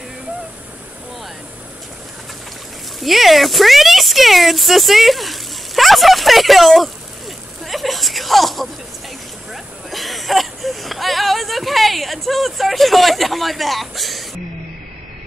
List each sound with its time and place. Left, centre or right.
3.0 s speech: centre